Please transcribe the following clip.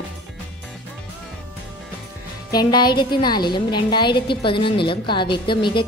2004-ലും 2011-ലും കാവ്യക്ക് മികച്ച